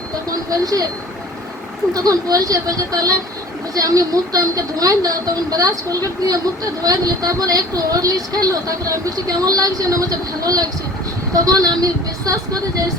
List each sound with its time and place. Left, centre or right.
0.5 s speech: right
1.9 s speech: right
6.8 s speech: right